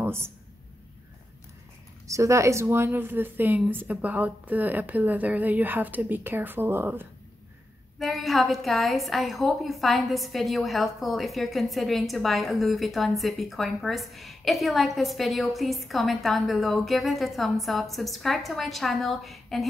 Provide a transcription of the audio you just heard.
So that is one of the things about the Epileather that you have to be careful of. There you have it, guys. I hope you find this video helpful if you're considering to buy a Louis Vuitton Zippy coin purse. If you like this video, please comment down below, give it a thumbs up, subscribe to my channel, and